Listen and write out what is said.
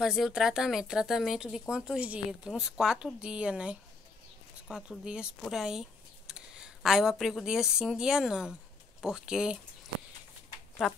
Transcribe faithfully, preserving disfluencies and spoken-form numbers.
Fazer o tratamento. Tratamento de quantos dias? De uns quatro dias, né? Uns quatro dias por aí. Aí eu aplico dia sim, dia não. Porque pra